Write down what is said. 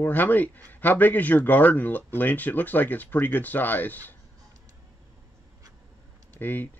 How big is your garden, Lynch? It looks like it's pretty good size. 8.